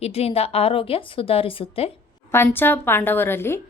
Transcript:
ಇದರಿಂದ ಆರೋಗ್ಯ ಸುಧಾರಿಸುತ್ತೆ. ಪಂಚ ಪಾಂಡವರಲ್ಲಿ.